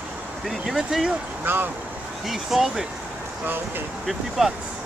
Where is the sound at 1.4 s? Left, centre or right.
Right.